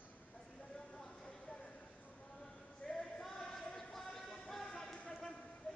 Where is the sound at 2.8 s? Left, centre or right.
Left.